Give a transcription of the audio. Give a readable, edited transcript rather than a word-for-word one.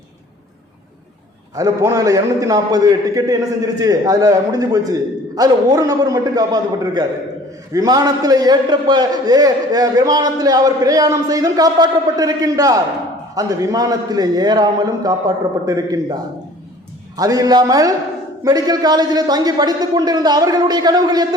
அதில் போனதில் 240 டிக்கெட்டு என்ன செஞ்சிருச்சு, அதில் முடிஞ்சு போச்சு. அதில் ஒரு நபர் மட்டும் காப்பாற்றப்பட்டிருக்காரு. விமானத்தில் விமானத்தில் அவர் பிரயாணம் செய்தும் காப்பாற்றப்பட்டிருக்கின்றார். அந்த விமானத்தில் ஏறாமலும் காப்பாற்றப்பட்டிருக்கின்றார். அது இல்லாமல் மெடிக்கல் காலேஜில் தங்கி படித்துக் கொண்டிருந்த அவர்களுடைய கனவுகள் எத்தனை?